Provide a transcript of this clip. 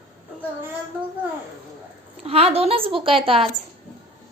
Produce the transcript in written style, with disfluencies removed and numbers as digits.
हा, दोनच बुक आहेत आज.